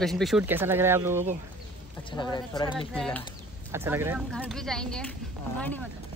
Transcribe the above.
Location पे shoot कैसा लग रहा है आप लोगों को? अच्छा लग रहा है, थोड़ा रिलीफ मिला। अच्छा लग रहा है। हम घर भी जाएंगे, घर नहीं मतलब।